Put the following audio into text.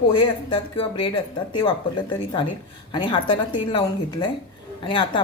पोहे असतात किंवा ब्रेड असतात ते वापरलं तरी चालेल. आणि हाताला तेल लावून घेतलं आहे आणि आता.